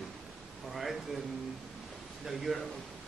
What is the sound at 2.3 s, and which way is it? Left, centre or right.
Speech, centre.